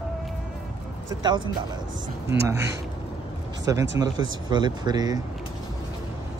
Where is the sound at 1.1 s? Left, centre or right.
Centre.